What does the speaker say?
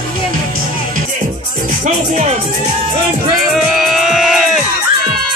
Come for him. One crab.